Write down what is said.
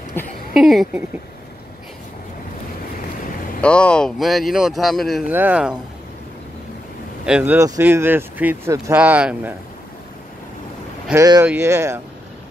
Oh man, you know what time it is now. It's Little Caesars Pizza time, man. Hell yeah.